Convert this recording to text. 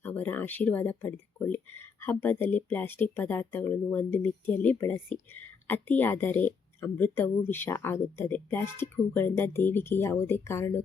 ಅವರ ಆಶೀರ್ವಾದ ಪಡೆದುಕೊಳ್ಳಿ. ಹಬ್ಬದಲ್ಲಿ ಪ್ಲಾಸ್ಟಿಕ್ ಪದಾರ್ಥಗಳನ್ನು ಒಂದು ಮಿತಿಯಲ್ಲಿ ಬಳಸಿ. ಅತಿಯಾದರೆ ಅಮೃತವೂ ವಿಷ ಆಗುತ್ತದೆ. ಪ್ಲಾಸ್ಟಿಕ್ ಹೂಗಳಿಂದ ದೇವಿಗೆ ಯಾವುದೇ ಕಾರಣಕ್ಕೂ.